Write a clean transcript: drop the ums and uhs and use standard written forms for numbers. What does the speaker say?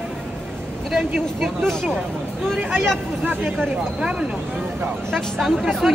Будемо дегустувати. Ну що? Ну, а як узнати, яка рибка, правильно? Так, а ну, красуня.